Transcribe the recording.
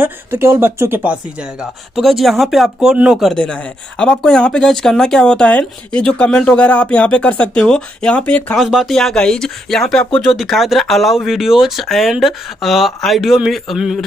तो केवल बच्चों के पास ही जाएगा। तो गाइज यहाँ पे आपको नो कर देना है। अब आपको यहाँ पे गाइज करना क्या होता है, ये जो कमेंट वगैरह आप यहाँ पे कर सकते हो। यहाँ पे एक खास बात यह गाइज, यहाँ पे आपको जो दिखाई दे रहा है allow videos and audio.